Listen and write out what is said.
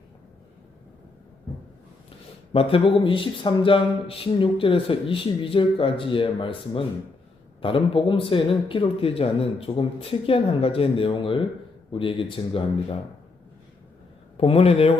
마태복음 23장 16절에서 22절까지의 말씀은 다른 복음서에는 기록되지 않은 조금 특이한 한 가지의 내용을 우리에게 증거합니다. 본문의 내용을